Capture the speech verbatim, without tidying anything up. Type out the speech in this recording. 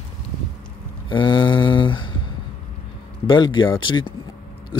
Eee, Belgia, czyli